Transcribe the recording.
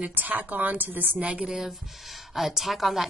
To tack on to this negative, tack on that